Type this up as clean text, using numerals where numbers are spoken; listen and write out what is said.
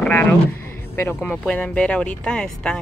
Raro, pero como pueden ver ahorita está